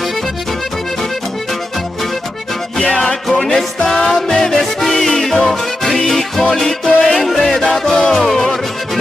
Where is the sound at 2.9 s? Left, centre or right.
Centre.